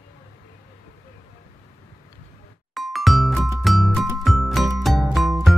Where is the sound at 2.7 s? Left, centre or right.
Centre.